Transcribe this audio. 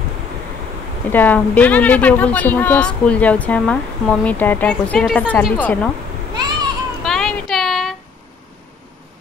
ଏଟା ବେଗ୍ ଉଲେଇ ଦିଅ ବୋଲଛେ ମତେ, ଆଉ ସ୍କୁଲ ଯାଉଛେଁ ମା, ମମି ଟାଟା କହୁଛେ, ଏଟା ତାର୍ ଚାଲିଛେ ନ। ବାଏ ବେଟା।